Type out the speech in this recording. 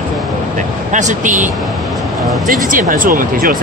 对，但是第一，这支键盘是我们铁锈。